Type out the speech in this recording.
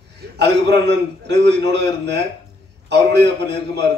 அதுக்கப்புறம் அண்ணன் ரகுபதினோட இருந்தேன், அவரோடய அப்போ நெருக்கமாக இருந்தேன்.